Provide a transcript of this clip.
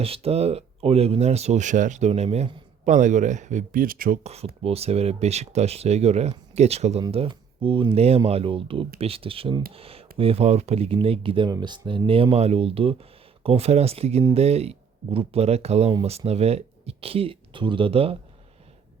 Beşiktaş'ta Ole Gunnar Solskjaer dönemi bana göre ve birçok futbol severe Beşiktaşlı'ya göre geç kalındı. Bu neye mal oldu? Beşiktaş'ın UEFA Avrupa Ligi'ne gidememesine, neye mal oldu? Konferans Ligi'nde gruplara kalamamasına ve iki turda da